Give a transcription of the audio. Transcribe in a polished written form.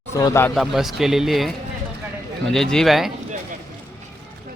So आता बस केलेली आहे, म्हणजे जीप आहे.